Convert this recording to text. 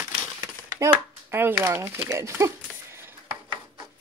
Nope, I was wrong. Okay, good.